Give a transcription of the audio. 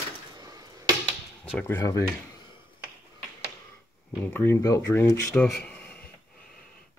Looks like we have a little green belt drainage stuff.